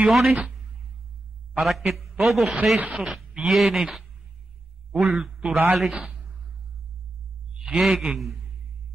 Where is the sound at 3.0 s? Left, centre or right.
Centre.